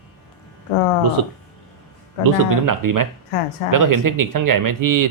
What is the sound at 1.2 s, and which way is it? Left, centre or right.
Speech, right.